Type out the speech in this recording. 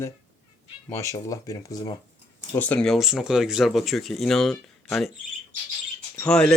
Maşallah benim kızıma. Dostlarım, yavrusuna o kadar güzel bakıyor ki inanın hani hala.